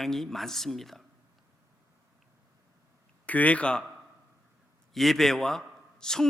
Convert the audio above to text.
많습니다. 교회가 예배와